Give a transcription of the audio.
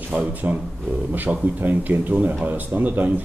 Հայության մշակութային կենտրոն է Հայաստանը, դա։